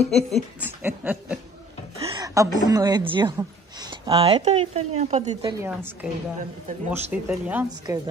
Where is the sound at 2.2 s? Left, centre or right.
Centre.